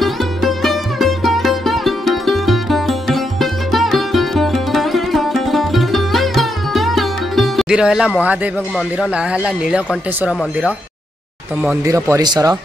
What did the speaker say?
ମନ୍ଦିର ହେଲା ମହାଦେବଙ୍କ ମନ୍ଦିର, ନାଁ ହେଲା ନୀଳକଣ୍ଠେଶ୍ୱର ମନ୍ଦିର। ତ ମନ୍ଦିର ପରିସର।